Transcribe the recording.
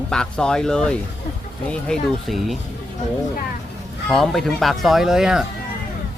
ปากซอยเลย นี่ให้ดูสี โอ้ หอมไปถึงปากซอยเลยอะ